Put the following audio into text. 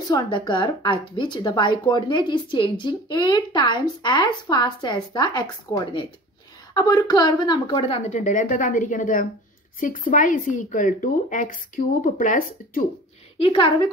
On the curve at which the y coordinate is changing 8 times as fast as the x coordinate. അപ്പോൾ ഒരു curve നമുക്ക് ഇവിടെ തന്നിട്ടുണ്ട്. എന്താ തന്നിരിക്കുന്നത്? 6y is equal to x cube plus 2. ഈ curve.